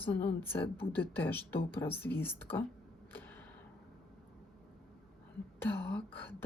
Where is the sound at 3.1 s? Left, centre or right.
Centre.